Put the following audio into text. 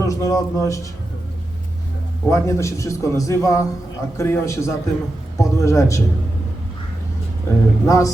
Różnorodność. Ładnie to się wszystko nazywa, a kryją się za tym podłe rzeczy. Nas.